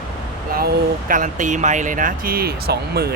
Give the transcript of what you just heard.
เราการันตีไมล์เลยนะที่